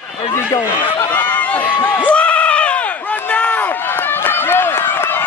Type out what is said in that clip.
Where's he going? Run! Run now! Throw it!